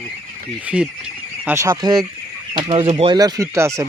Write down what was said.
Fit. আর সাথে আপনার যে ব্রয়লার ফিডটা আছে।